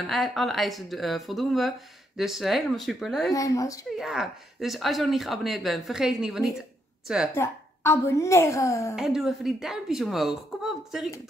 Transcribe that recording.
Aan alle eisen voldoen we. Dus helemaal super leuk. Ja, dus als je nog niet geabonneerd bent, vergeet in ieder geval niet te abonneren. En doe even die duimpjes omhoog. Kom op,